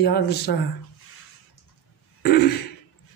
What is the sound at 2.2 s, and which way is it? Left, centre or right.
Throat clearing, centre.